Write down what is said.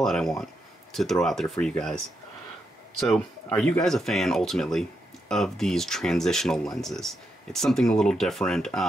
I want to throw out there for you guys. So, are you guys a fan, ultimately, of these transitional lenses? It's something a little different.